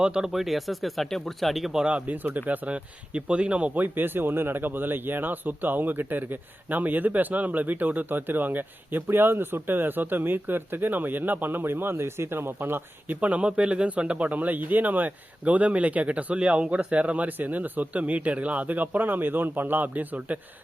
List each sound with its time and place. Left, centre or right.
0.0 s speech: centre
0.3 s speech: centre
1.8 s speech: right
3.9 s speech: right
13.1 s speech: right